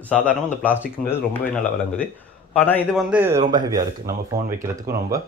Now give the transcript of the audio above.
சாதாரணமாக இந்த பிளாஸ்டிக்குங்கிறது ரொம்பவே நல்லா விளங்குது. ஆனால் இது வந்து ரொம்ப ஹெவியாக இருக்குது. நம்ம ஃபோன் வைக்கிறதுக்கும் ரொம்ப.